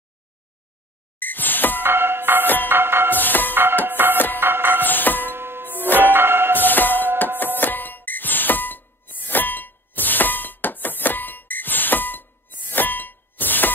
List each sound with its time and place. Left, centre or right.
1.2 s a sound: left
1.8 s music: right
2.4 s music: left
2.7 s music: right
3.2 s music: left
3.8 s music: right
4.8 s music: left
5.3 s music: right
6.6 s music: left